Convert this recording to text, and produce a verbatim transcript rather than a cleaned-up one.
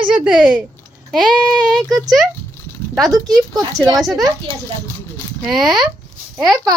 সাথে এ করছে দাদু, কি করছে তোমার সাথে? হ্যাঁ, এ।